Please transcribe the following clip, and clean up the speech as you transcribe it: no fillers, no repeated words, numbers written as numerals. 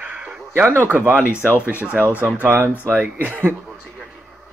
Y'all know Cavani's selfish as hell sometimes. Like,